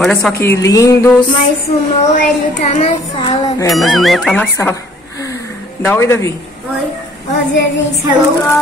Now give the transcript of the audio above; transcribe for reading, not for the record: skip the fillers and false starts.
Olha só que lindos. Mas o Noah, ele tá na sala. É, mas o Noah tá na sala. Dá oi, Davi. Oi. Hoje a gente